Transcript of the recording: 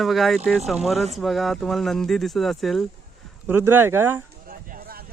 बघा, इथे समोरच बघा, तुम्हाला नंदी दिसत असेल. रुद्र आहे का?